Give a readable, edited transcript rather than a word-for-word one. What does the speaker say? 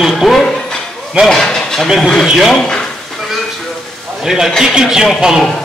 Doutor? Não, na mesa do Tião? Sei lá, o que o Tião falou?